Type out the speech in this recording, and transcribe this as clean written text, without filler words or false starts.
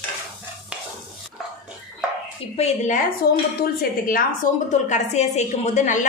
இப்போ இதில் சோம்புத்தூள் சேர்த்துக்கலாம். சோம்புத்தூள் கடைசியாக சேர்க்கும்போது நல்ல